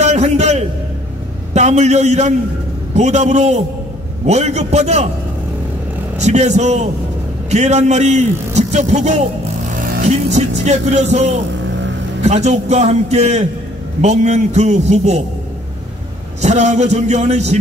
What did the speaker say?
한 달 땀 흘려 일한 보답으로 월급 받아 집에서 계란말이 직접 하고 김치찌개 끓여서 가족과 함께 먹는 그 후보, 사랑하고 존경하는.